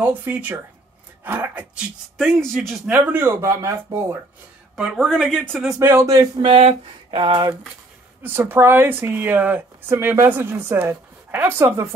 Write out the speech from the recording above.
Feature. Just things you just never knew about Math Bowler. But we're going to get to this mail day for Math. Surprise, he sent me a message and said, I have something for